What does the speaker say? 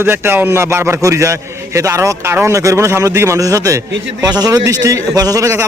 যদি একটা অন্যায় বারবার করি যায়, সেটা আরো আরো অন্যায় করবো না সামনের দিকে মানুষের সাথে। প্রশাসনের দৃষ্টি, প্রশাসনের কাছে।